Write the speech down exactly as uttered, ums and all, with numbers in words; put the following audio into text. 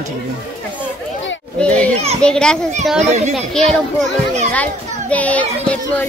De, de gracias todo lo que trajeron por los regalos, de, de por